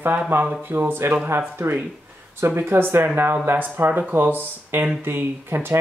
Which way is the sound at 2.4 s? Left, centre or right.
Right.